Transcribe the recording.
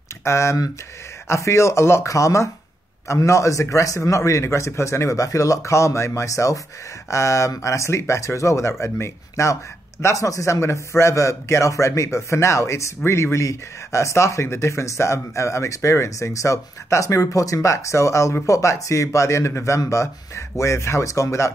I feel a lot calmer. I'm not as aggressive. I'm not really an aggressive person anyway, but I feel a lot calmer in myself. And I sleep better as well without red meat. Now, that's not to say I'm going to forever get off red meat, but for now, it's really, really startling the difference that I'm experiencing. So that's me reporting back. So I'll report back to you by the end of November with how it's gone without.